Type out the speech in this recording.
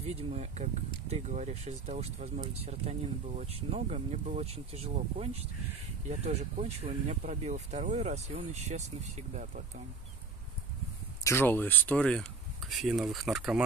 Видимо, как ты говоришь, из-за того, что, возможно, серотонина было очень много, мне было очень тяжело кончить. Я тоже кончил, и меня пробило второй раз, и он исчез навсегда потом. Тяжелая история кофеиновых наркоманов.